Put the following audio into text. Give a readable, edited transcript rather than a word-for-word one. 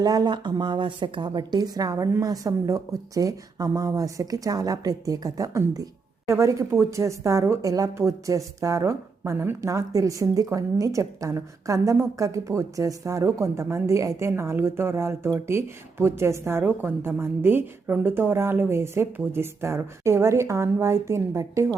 ఫలాల అమావాస్య కాబట్టి శ్రావణ మాసంలో వచ్చే అమావాస్యకి చాలా ప్రత్యేకత ఉంది. ఎవరికి పూజ చేస్తారు, ఎలా పూజ చేస్తారో నాకు తెలిసింది కొన్ని చెప్తాను. కంద మొక్కకి పూజ చేస్తారు కొంతమంది అయితే 4 తోరాలతోటి పూజ చేస్తారు, కొంతమంది 2 తోరాలు వేసే పూజిస్తారు. ఎవరి ఆన్వాయితీని బట్టి.